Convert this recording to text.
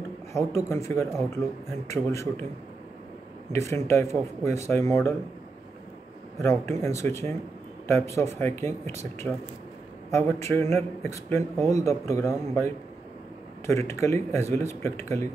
How to configure Outlook and troubleshooting, different type of OSI model, routing and switching, types of hacking, etc. Our trainer explained all the program by theoretically as well as practically.